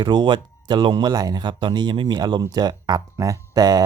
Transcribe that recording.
รู้ว่าจะลงเมื่อไหร่นะครับ ตอนนี้ยังไม่มีอารมณ์จะอัดนะ แต่